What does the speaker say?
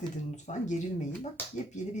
Edin lütfen, gerilmeyin. Bak yepyeni bir